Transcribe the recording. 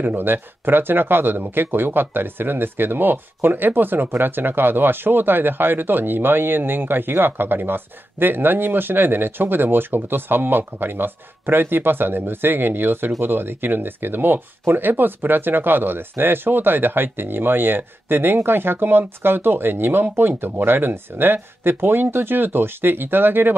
のね、プラチナカードでも結構良かったりするんですけども、このエポスのプラチナカードは招待で入ると2万円年会費がかかります。で、何にもしないでね、直で申し込むと3万かかります。プライオリティパスはね、無制限利用することができるんですけども、このエポスプラチナカードはですね、招待で入って2万円。で、年間100万使うと2万ポイントもらえるんですよね。で、ポイント充当していただければ